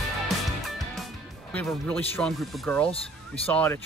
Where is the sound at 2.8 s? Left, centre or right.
Left.